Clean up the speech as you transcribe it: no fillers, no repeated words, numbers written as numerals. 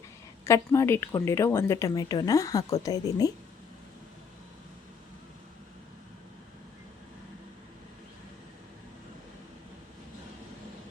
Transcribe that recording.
Cut ಮಾಡಿ ಇಟ್ಕೊಂಡಿರೋ ಒಂದು ಟೊಮೆಟೊನ ಹಾಕೋತಾ ಇದ್ದೀನಿ.